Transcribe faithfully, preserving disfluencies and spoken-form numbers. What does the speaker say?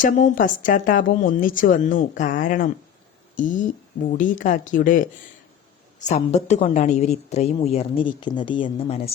വിഷമവും പശ്ചാത്താപവും ഒന്നിച്ചു വന്നു. കാരണം ഈ ബൂഡി കാക്കിയുടെ സമ്പത്ത് കൊണ്ടാണ് ഇവർ ഇത്രയും ഉയർന്നിരിക്കുന്നത് എന്ന് മനസ്സിലാക്കി.